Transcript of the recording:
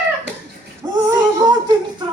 Мотин.